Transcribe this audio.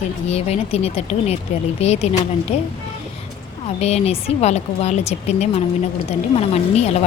ఏవైనా తినేటట్టు నేర్పించాలి. ఇవే తినాలంటే అవే అనేసి వాళ్ళకు వాళ్ళు చెప్పిందే మనం వినకూడదండి. మనం అన్నీ అలవాటు.